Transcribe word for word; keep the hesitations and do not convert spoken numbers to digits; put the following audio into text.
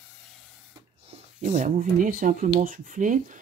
Et voilà, vous venez simplement souffler.